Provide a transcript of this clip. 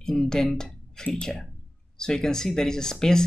indent feature. So you can see there is a space.